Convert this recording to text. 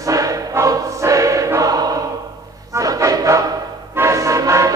Se od seba.